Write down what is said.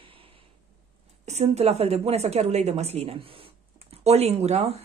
Sunt la fel de bune sau chiar ulei de măsline. O lingură.